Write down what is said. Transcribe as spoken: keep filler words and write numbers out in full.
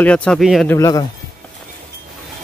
Lihat sapinya di belakang.